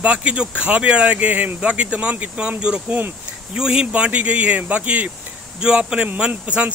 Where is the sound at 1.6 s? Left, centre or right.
Right.